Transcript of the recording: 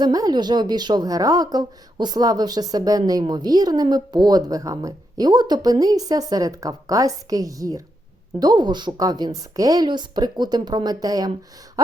Земель уже обійшов Геракл, уславивши себе неймовірними подвигами, і от опинився серед Кавказьких гір. Довго шукав він скелю з прикутим Прометеєм.